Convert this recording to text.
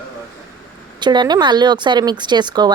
చూడండి, మళ్ళీ ఒకసారి మిక్స్ చేసుకోవాలి.